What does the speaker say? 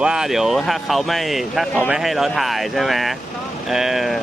ว่าเดี๋ยวถ้าเขาไม่ให้เราถ่ายใช่ไหมเออ